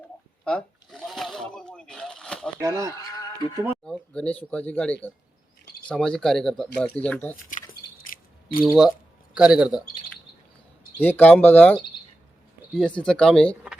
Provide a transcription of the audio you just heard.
हा ना, मी तुम्हाला नाव गणेश सुखाजी गाडेकर, सामाजिक कार्यकर्ता, भारतीय जनता युवा कार्यकर्ता. हे काम बघा, PSCचं काम आहे.